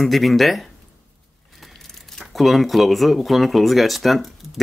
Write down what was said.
Dibinde kullanım kılavuzu. Bu kullanım kılavuzu gerçekten